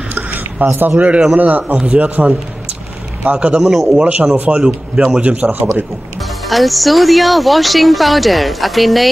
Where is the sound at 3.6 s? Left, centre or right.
Centre.